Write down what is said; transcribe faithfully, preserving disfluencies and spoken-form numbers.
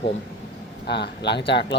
ผม อ่าหลังจากเรา